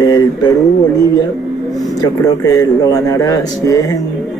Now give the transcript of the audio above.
El Perú-Bolivia, yo creo que lo ganará si es en